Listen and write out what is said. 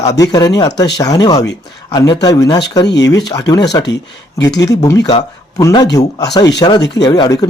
अधिकाऱ्यांनी आता शहाणे व्हावे, अन्यथा विनाशकारी एवेच हटवण्यासाठी घेतलेली भूमिका पुन्हा घेऊ, असा इशारा देखील यावेळी आडवेकर.